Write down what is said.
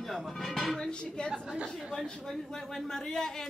And then when she gets, when Maria and